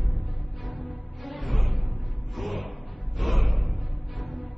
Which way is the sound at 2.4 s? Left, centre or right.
Centre.